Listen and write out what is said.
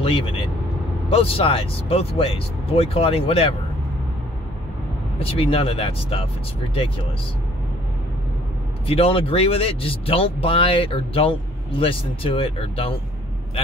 Believe in it. Both sides, both ways, boycotting, whatever. There should be none of that stuff. It's ridiculous. If you don't agree with it, just don't buy it or don't listen to it or don't.